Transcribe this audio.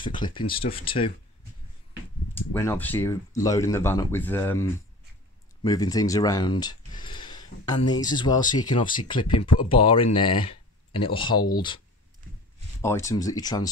For clipping stuff too. When obviously you're loading the van up with moving things around. And these as well, so you can obviously clip in, put a bar in there, and it'll hold items that you're